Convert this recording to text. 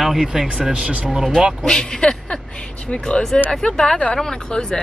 Now he thinks that it's just a little walkway. Should we close it? I feel bad though. I don't want to close it.